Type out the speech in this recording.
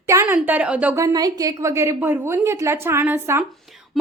त्यानंतर दोघांनाही केक वगैरे भरवून घेतला छान असा.